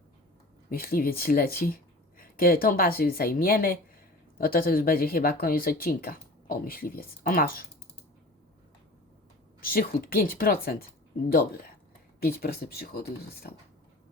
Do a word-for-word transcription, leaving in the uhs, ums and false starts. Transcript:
Myśliwiec leci. Kiedy tą bazę już zajmiemy, no to to już będzie chyba koniec odcinka. O, myśliwiec. O, masz. Przychód pięć procent. Dobrze. pięć procent przychodu zostało.